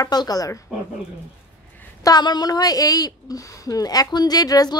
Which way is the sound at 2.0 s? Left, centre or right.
Left.